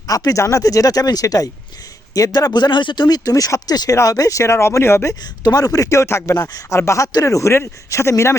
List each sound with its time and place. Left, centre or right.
0.1 s speech: left
5.2 s speech: left